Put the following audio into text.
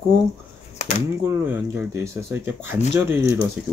있고 연골로 연결되어 있어서 이렇게 관절을 이뤄서 이렇게.